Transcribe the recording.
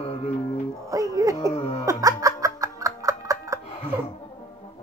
Aduh. Oh iya.